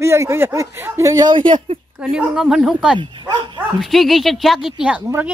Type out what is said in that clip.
Yaw, yaw, yaw, yaw, yaw. Kani mga manukan. Sige sa sakit diha. Murag.